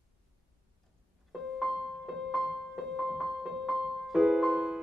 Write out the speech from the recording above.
(no speech)